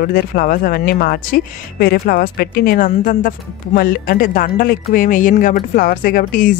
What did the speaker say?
దగ్గర ఫ్లవర్స్ అవన్నీ మార్చి వేరే ఫ్లవర్స్ పెట్టి నేను అంతంత మళ్ళీ అంటే దండలు ఎక్కువ ఏమి వేయను కాబట్టి ఫ్లవర్సే కాబట్టి.